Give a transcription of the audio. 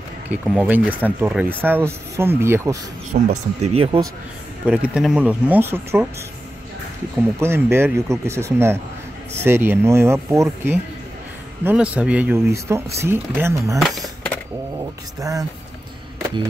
Que como ven ya están todos revisados. Son viejos, son bastante viejos. Por aquí tenemos los Monster Trucks, que como pueden ver, yo creo que esa es una serie nueva porque no las había yo visto. Sí, vean nomás. Oh, aquí están. Y